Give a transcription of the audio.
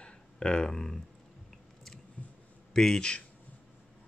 Page.